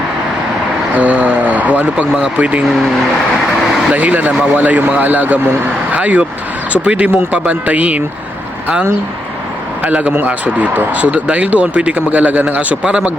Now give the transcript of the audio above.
O ano pang mga pwedeng dahilan na mawala yung mga alaga mong hayop. So pwede mong pabantayin ang alaga mong aso dito. So dahil doon pwede ka mag-alaga ng aso para.